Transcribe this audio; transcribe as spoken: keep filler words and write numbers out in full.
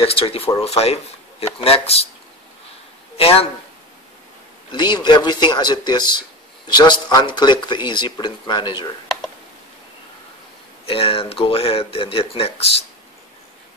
X thirty-four oh five. Hit next. And leave everything as it is. Just unclick the Easy Print Manager. And go ahead and hit next.